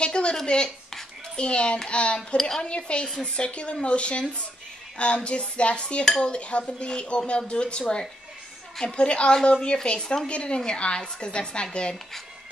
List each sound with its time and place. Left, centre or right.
0.0 s a sound: left
1.3 s speech: left
2.1 s a woman's voice: centre
2.6 s speech: left
6.0 s a woman's voice: centre